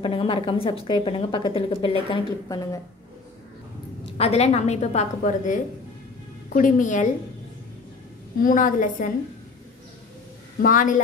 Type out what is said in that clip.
பண்ணுங்கள், மறக்காமல் சப்ஸ்கிரைப் பண்ணுங்கள், பக்கத்தில் இருக்க பெல் ஐக்கானை கிளிக் பண்ணுங்கள். அதில் நம்ம இப்போ பார்க்க போகிறது குடிமியல் மூணாவது லெசன், மாநில.